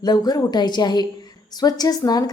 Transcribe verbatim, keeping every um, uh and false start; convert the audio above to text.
लवकर उठायचे आहे. स्वच्छ स्नान.